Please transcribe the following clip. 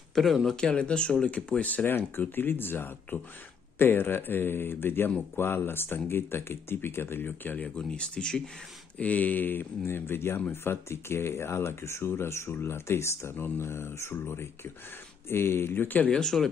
Però è un occhiale da sole che può essere anche utilizzato per, vediamo qua la stanghetta che è tipica degli occhiali agonistici, e vediamo infatti che ha la chiusura sulla testa, non sull'orecchio. E gli occhiali da sole